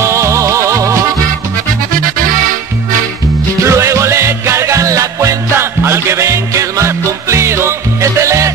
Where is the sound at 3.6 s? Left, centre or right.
Right.